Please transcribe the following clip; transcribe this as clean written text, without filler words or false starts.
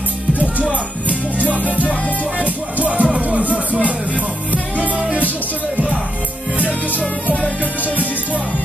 Pour toi, pour toi, pour toi, pour toi, pour toi, toi, toi, toi, toi, toi. Demain le jour se lèvera. Quels que soient nos problèmes, quelles que soient les histoires.